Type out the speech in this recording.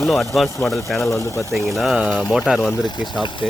இன்னும் advance model panel வந்து பார்த்தீங்கன்னா மோட்டார் வந்திருக்கு ஷாப்புக்கு.